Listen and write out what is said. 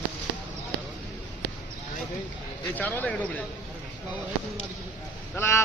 हे चार वाले का डोबळे? चला.